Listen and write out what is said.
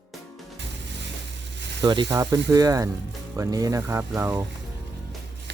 สวัสดีครับเพื่อนๆ วันนี้นะครับเรา